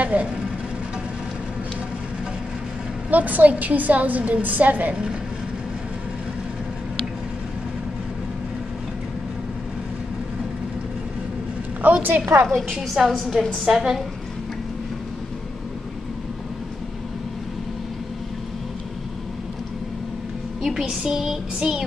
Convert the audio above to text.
Looks like 2007. I would say probably 2007. UPC,